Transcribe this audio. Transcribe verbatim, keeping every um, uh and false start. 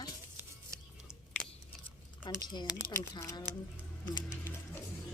ปั่นแขนปั่นขาแล้ว